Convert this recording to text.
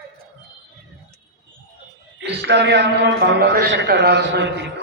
ইসলামী আন্দোলন বাংলাদেশ একটা রাজনৈতিক।